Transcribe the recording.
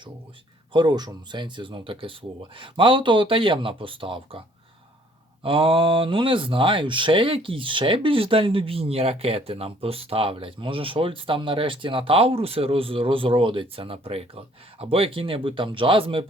Чогось. В хорошому сенсі знов таке слово. Мало того, таємна поставка. А, ну, не знаю, ще якісь, ще більш дальнобійні ракети нам поставлять. Може, Шольц там нарешті на Тауруси розродиться, наприклад. Або які-небудь там джазми.